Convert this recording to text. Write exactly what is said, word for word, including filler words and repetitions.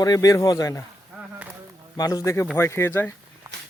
পরে বের হওয়া যায় না, মানুষ দেখে ভয় খেয়ে যায়।